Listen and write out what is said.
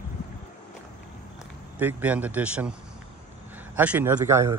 Big Bend edition. I actually know the guy who